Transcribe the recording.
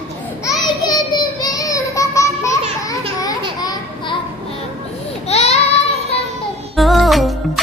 I got the No.